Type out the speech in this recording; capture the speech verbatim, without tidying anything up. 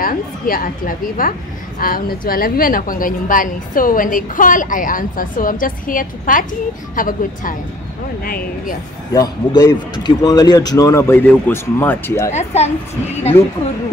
Dance here at La Viva. Uh, unajua La Viva inakwanga nyumbani. So when they call, I answer. So I'm just here to party, have a good time. Oh, nice. Yes. Yeah, Mugai, tukikuangalia tunaona by the way uko smart ya. Asante, Look, nashukuru.